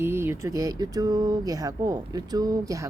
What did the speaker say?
요쪽에 하고 요쪽에 하고.